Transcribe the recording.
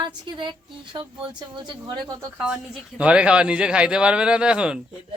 আজকে দেখ কি সব বলছে, বলছে ঘরে কত খাওয়ার, নিজে খেতে ঘরে খাওয়া নিজে খাইতে পারবে না তো এখন।